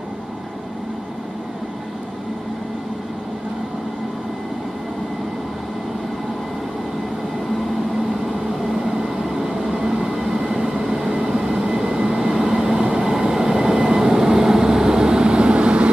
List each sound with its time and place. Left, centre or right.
8.9 s vehicle: centre
10.8 s train: centre; by 15.9 s right